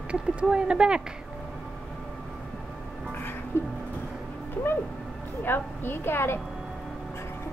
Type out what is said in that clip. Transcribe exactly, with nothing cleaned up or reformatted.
Got the toy in the back. Come on. Oh, you got it.